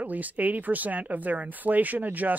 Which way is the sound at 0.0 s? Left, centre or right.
Right.